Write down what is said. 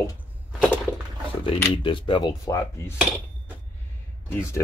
So they need this beveled flat piece. These